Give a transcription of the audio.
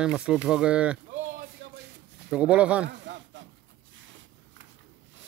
מסלול כבר ברובו לבן.